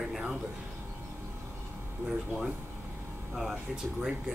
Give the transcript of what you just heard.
Right now, but there's one. It's a great